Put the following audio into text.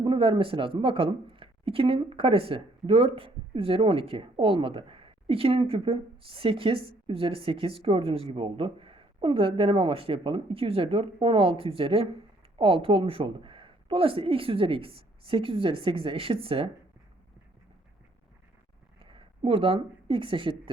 Bunu vermesi lazım. Bakalım. 2'nin karesi 4 üzeri 12 olmadı. 2'nin küpü 8 üzeri 8 gördüğünüz gibi oldu. Bunu da deneme amaçlı yapalım. 2 üzeri 4 16 üzeri 6 olmuş oldu. Dolayısıyla x üzeri x 8 üzeri 8'e eşitse buradan x eşittir.